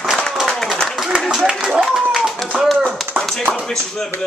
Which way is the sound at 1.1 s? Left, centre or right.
Centre.